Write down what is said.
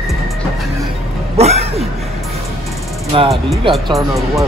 Bro. Nah, dude, you got to turn the other way,